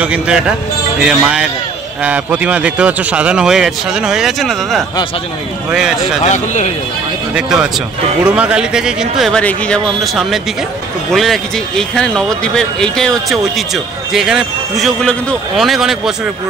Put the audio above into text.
কিন্তু এটা এই যে মায়ের প্রতিমা দেখতে পাচ্ছ, সাজানো হয়ে গেছে। সাজানো হয়ে গেছে না দাদা? হ্যাঁ, সাজানো হয়ে গেছে। হয়ে গেছে সাজানো, দেখতে পাচ্ছ। তো বুড়োমা কালী থেকে কিন্তু এবার এগিয়ে যাবো আমরা সামনের দিকে। তো বলে রাখি যে এইখানে নবদ্বীপের এইটাই হচ্ছে ঐতিহ্য, যে এখানে পুজোগুলো কিন্তু অনেক অনেক বছরের পুরনো।